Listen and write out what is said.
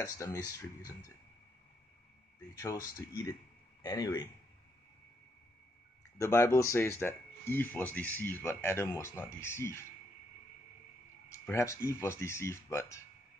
That's the mystery, isn't it? They chose to eat it anyway. The Bible says that Eve was deceived, but Adam was not deceived. Perhaps Eve was deceived, but